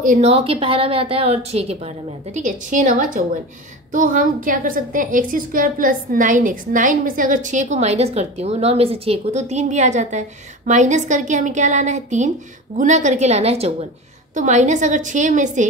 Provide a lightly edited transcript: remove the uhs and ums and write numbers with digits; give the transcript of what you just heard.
ये 9 के पहरा में आता है और 6 के पहरा में आता है, ठीक है। 6 9 54। तो हम क्या कर सकते हैं, x square plus 9x, 9 में से अगर 6 को माइनस करती हूँ, 9 में से 6 को, तो 3 भी आ जाता है। माइनस करके हमें क्या लाना है, 3, गुना करके लाना है 54। तो माइनस अगर 6 में से